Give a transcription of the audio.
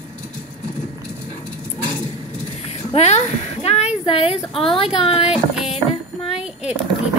Well, guys, that is all I got in my Ipsy.